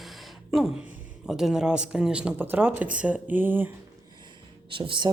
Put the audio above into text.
Ну, один раз, звісно, потратиться і щоб все.